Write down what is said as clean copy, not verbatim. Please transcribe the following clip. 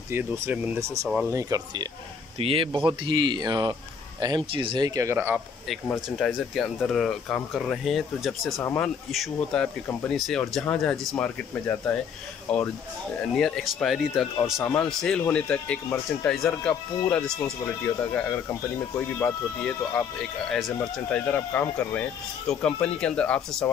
है, दूसरे बंदे से सवाल नहीं करती है। तो ये बहुत ही अहम चीज़ है कि अगर आप एक मर्चेंडाइज़र के अंदर काम कर रहे हैं तो जब से सामान इशू होता है आपकी कंपनी से और जहाँ जहाँ जिस मार्केट में जाता है और नियर एक्सपायरी तक और सामान सेल होने तक एक मर्चेंडाइज़र का पूरा रिस्पॉन्सिबिलिटी होता है। अगर कंपनी में कोई भी बात होती है तो आप एक as a merchandiser आप काम कर रहे हैं तो कंपनी के अंदर आपसे सवाल।